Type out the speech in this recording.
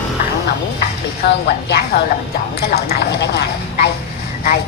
Bạn mà muốn đặc biệt hơn, hoành tráng hơn là mình chọn cái loại này nha cả nhà. Đây, đây.